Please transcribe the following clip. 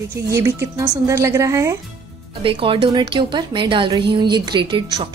देखिए ये भी कितना सुंदर लग रहा है। अब एक और डोनट के ऊपर मैं डाल रही हूँ ये ग्रेटेड।